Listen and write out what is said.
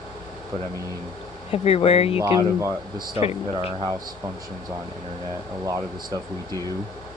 But I mean, everywhere you can. A lot of the stuff that our house functions on internet, a lot of the stuff we do.